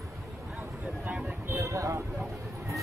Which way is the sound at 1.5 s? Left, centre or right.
Right.